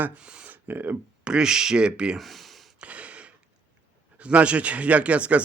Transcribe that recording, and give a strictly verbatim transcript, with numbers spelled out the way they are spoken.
е, прищепі. Значить, як я сказав,